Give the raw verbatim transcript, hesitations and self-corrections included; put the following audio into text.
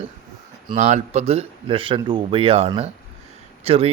നാൽപ്പത് ലക്ഷം രൂപയാണ്. ചെറിയ.